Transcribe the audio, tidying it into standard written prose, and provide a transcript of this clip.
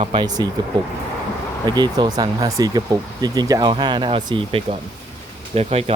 เอาไปสี่กระปุก เมื่อกี้โทรสั่งมาสี่กระปุก จริงๆ จะเอาห้านะ เอาสี่ไปก่อน เดี๋ยวค่อยกลับ